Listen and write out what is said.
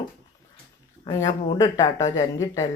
ഞാൻ പൂടിട്ടാട്ടോ, ചരണ്ടിട്ടല്ല.